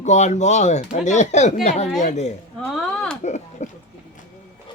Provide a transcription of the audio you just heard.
ก่อนบ่เฮ้ย อันนี้ นางเดียวเด้ อ๋อ